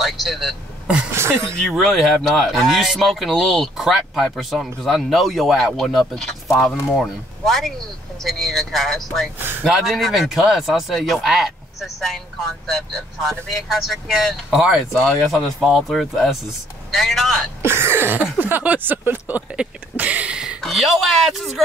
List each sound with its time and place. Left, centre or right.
0.0 s speech: centre
1.1 s speech: right
1.7 s speech: centre
17.6 s cough: right
18.4 s speech: right
20.6 s speech: centre